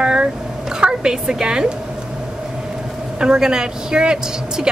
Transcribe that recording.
Our card base again, and we're going to adhere it together.